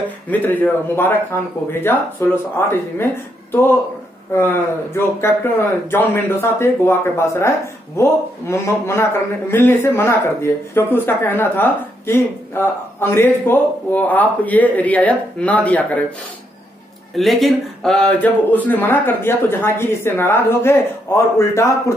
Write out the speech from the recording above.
मित्र मुबारक खान को भेजा 1608 ईस्वी में, तो जो कैप्टन जॉन मेंडोसा थे गोवा के बादशाह, वो मना करने मिलने से मना कर दिए, क्योंकि उसका कहना था कि अंग्रेज को वो आप ये रियायत ना दिया करें। लेकिन जब उसने मना कर दिया तो जहांगीर इससे नाराज हो गए और उल्टा।